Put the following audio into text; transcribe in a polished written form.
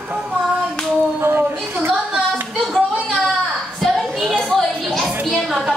Aiyo, need to learn lah, still growing ah. 17 years old already, SPM ah.